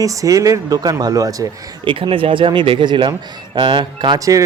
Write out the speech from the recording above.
সেলের দোকান ভালো আছে। এখানে যা যা আমি দেখেছিলাম, কাঁচের।